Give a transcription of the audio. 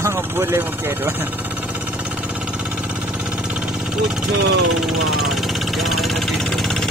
Ngebut le mungkin tu.